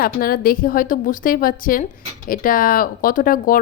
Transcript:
আপনারা দেখে হয়তো বুঝতেই পারছেন এটা কতটা গরম।